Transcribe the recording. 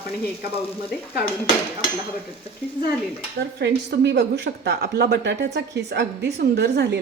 आपण हे एका बाउलमध्ये काढून घेऊया. आपला हा बटाट्याचा खीस झालेला आहे. तर फ्रेंड्स, तुम्ही बघू शकता आपला बटाट्याचा खीस अगदी सुंदर झालेला.